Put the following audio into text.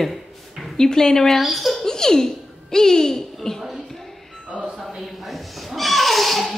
You playing around? Oh, stop being. Oh.